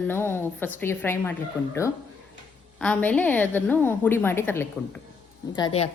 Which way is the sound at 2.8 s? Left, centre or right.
Centre.